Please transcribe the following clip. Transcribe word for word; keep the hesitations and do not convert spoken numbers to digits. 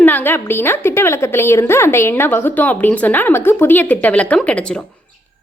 இருந்தாங்க அப்படின்னா திட்ட விலக்கத்துல இருந்து அந்த எண்ணை வகுத்தோம் அப்படின்னு சொன்னால் நமக்கு புதிய திட்ட விலக்கம் கிடைச்சிரும்.